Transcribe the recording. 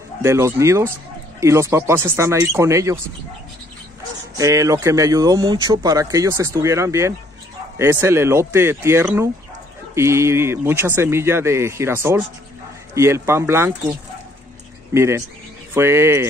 De los nidos y los papás están ahí con ellos. Lo que me ayudó mucho para que ellos estuvieran bien es el elote tierno y mucha semilla de girasol y el pan blanco. Miren, fue.